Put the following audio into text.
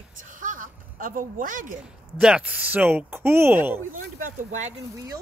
Top of a wagon. That's so cool. Remember we learned about the wagon wheel?